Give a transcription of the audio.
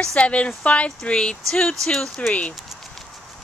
753223.